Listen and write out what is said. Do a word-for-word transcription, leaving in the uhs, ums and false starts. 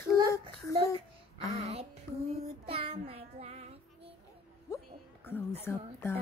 Look, look, I put down my glasses. Close up the